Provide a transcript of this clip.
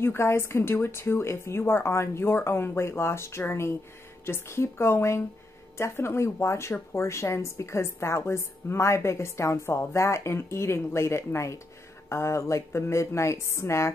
You guys can do it too if you are on your own weight loss journey. Just keep going. Definitely watch your portions because that was my biggest downfall. That and eating late at night, like the midnight snack.